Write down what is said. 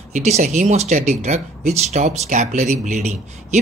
It is a hemostatic drug which stops capillary bleeding.